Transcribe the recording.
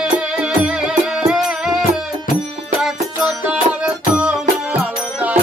ডাকছো কারে তোমার।